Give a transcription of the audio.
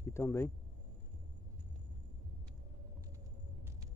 Aqui também.